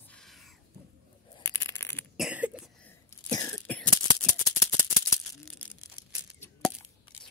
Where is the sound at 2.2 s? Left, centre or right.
Centre.